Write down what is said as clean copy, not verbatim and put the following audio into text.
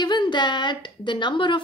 Given that the number of